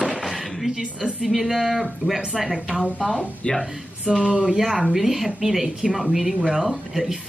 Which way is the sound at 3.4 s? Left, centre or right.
Left.